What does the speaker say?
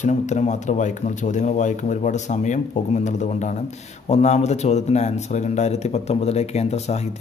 ഉത്തരം മാത്രം വായിക്കുന്നു. ചോദ്യങ്ങൾ വായിക്കുമ്പോൾ ഒരുപാട് സമയം പോകുമെന്നുള്ളത് കൊണ്ടാണ്. ഒന്നാമത്തെ ചോദ്യത്തിന് ആൻസർ 2019 കേന്ദ്ര സാഹിത്യ